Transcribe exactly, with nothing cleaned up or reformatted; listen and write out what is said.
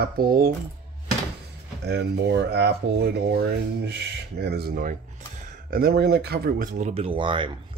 Apple and more apple and orange. Man, this is annoying. And then we're gonna cover it with a little bit of lime.